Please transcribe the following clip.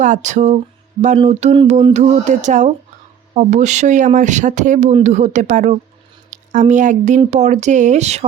আছো বা নতুন বন্ধু হতে চাও, অবশ্যই আমার সাথে বন্ধু হতে পারো। আমি একদিন পর যেয়ে।